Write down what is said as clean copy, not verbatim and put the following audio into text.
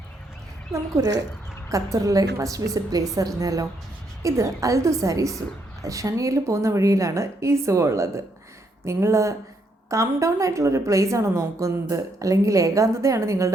നമുക്കൊരു ഖത്തറിലെ must visit place അറിഞ്ഞാലോ? ഇത് അൽദോസാരി സൂ. ഷനിയിൽ പോകുന്ന വഴിയിലാണ് ഈ സൂ ഉള്ളത്. നിങ്ങൾ കാം ഡൗൺ ആയിട്ടുള്ളൊരു പ്ലേസാണോ നോക്കുന്നത്, അല്ലെങ്കിൽ ഏകാന്തതയാണ് നിങ്ങളുടെ